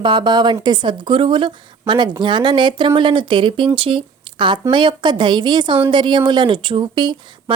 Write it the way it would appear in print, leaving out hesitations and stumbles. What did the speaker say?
బాబా వంటి సద్గురువులు మన జ్ఞాన నేత్రములను తెరిపించి ఆత్మ యొక్క దైవీ సౌందర్యములను చూపి.